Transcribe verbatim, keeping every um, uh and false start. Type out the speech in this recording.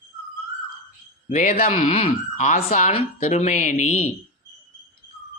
வேதம் ஆசான் திருமேனி.